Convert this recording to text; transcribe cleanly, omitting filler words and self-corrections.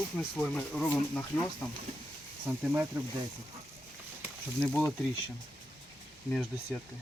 Наступний слой ми робимо нахльостом сантиметрів 10, щоб не було тріщин між сіткою.